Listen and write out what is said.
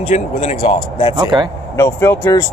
Engine with an exhaust. That's it. No filters,